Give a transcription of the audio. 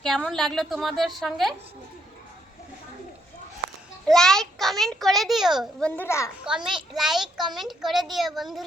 কেমন লাগলো তোমাদের সঙ্গে? লাইক কমেন্ট করে দিও বন্ধুরা। লাইক কমেন্ট করে দিও বন্ধুরা।